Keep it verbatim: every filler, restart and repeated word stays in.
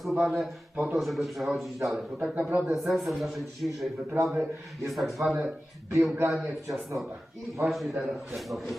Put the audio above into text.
Skubane po to, żeby przechodzić dalej. Bo tak naprawdę sensem naszej dzisiejszej wyprawy jest tak zwane bieganie w ciasnotach. I właśnie teraz w ciasnoty.